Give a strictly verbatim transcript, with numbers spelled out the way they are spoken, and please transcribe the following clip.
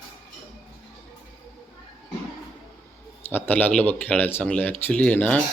आता लागलं बघ खेळायला चांगलं. ॲक्च्युली आहे ना.